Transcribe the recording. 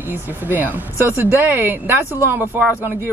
Easier for them. So today, not too long before I was going to get